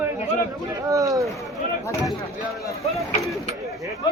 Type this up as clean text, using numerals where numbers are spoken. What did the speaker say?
বলো 20।